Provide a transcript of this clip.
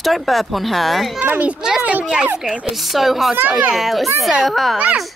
Don't burp on her. Mummy's just opened the ice cream. It's so hard to open. Yeah, it was so hard.